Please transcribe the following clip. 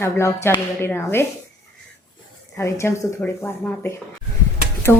આ બ્લોગ ચાલુ કરીને હવે જમશું થોડીક વારમાં આપે. તો.